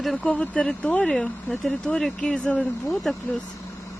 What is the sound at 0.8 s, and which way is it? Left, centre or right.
Speech, left.